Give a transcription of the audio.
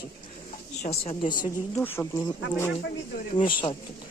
Зараз я десь відійду, щоб не мішати тут.